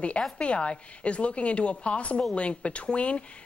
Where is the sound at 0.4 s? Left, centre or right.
Left.